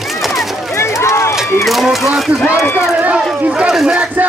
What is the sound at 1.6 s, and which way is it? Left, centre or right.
Speech, centre.